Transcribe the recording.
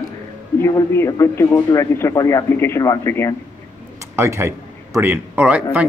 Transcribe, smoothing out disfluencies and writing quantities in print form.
You will be good to go to register for the application once again. Okay, brilliant. All right, thanks.